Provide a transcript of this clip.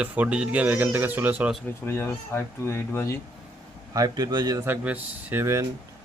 Four digit game এখান থেকে সরাসরি চলে যাবে 5 টু 8 বাজি। 5 টু 8 বাজি যেতে থাকবে 7।